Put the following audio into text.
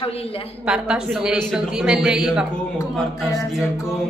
حول الله. بارطاجوا اللعيبة وديما اللعيبة. وال partage ديالكم.